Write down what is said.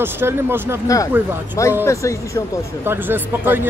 Szczelny, można w nim pływać. Ma IP68. Także spokojnie.